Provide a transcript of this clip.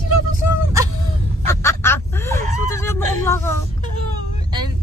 Ze moet er zelf nog om lachen. En